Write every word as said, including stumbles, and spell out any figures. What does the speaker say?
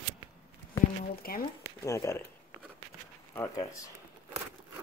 You want to hold the camera? Yeah, I got it. Alright, guys.